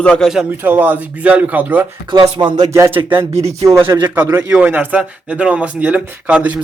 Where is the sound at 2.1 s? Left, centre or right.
Right.